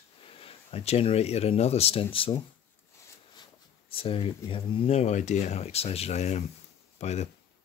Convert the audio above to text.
I generate yet another stencil. So you have no idea how excited I am by the